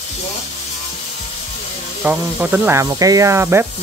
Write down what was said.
Con tính làm một cái bếp.